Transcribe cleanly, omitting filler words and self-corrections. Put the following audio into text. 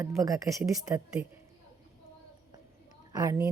बघा कसे दिसतात ते. आणि.